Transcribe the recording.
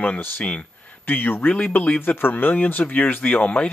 On the scene. Do you really believe that for millions of years the Almighty